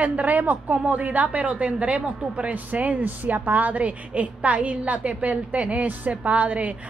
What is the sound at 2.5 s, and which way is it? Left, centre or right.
A woman's voice, right.